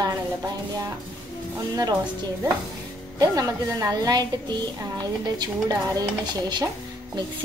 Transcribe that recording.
ആണല്ലോ, അപ്പം അതിന്റെ ഒന്ന് റോസ്റ്റ് ചെയ്തിട്ട് നമുക്കിത് നന്നായിട്ട് തീ ഇതിന്റെ ചൂടാറിയതിന് ശേഷം മിക്സി.